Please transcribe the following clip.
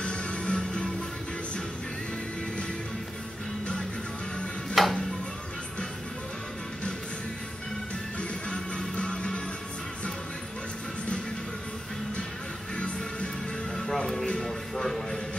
I probably need more fertilizer.